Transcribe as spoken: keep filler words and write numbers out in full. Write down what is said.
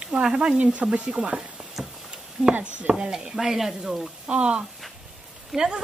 我还怕你吃不习惯，你还吃的嘞？买了这种。哦，人家这。